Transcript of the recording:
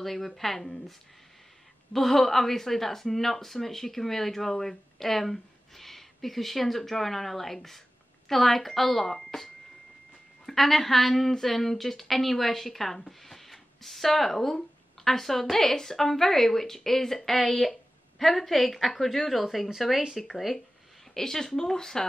With pens, but obviously that's not something she can really draw with, because she ends up drawing on her legs like a lot, and her hands, and just anywhere she can. So I saw this on Very, which is a Peppa Pig Aquadoodle thing. So basically it's just water.